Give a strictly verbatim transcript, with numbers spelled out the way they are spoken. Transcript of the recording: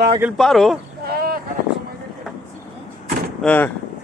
Que ele parou. É, cara, mas é que é o seguinte. Ah.